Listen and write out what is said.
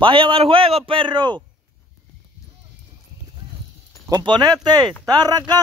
Va a llevar juego, perro. Componente, está arrancando.